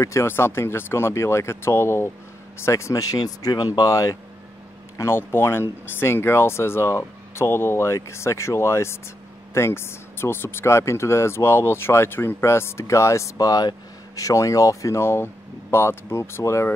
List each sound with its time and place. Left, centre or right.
0.0 s speech: left
4.9 s speech: left
13.5 s speech: left